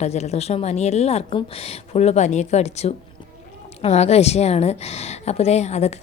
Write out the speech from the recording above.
ജലദോഷം, പനി, എല്ലാവർക്കും ഫുള്ള് പനിയൊക്കെ അടിച്ചു, ആകെ വിഷയമാണ്. അപ്പോൾ ദേ അതൊക്കെ.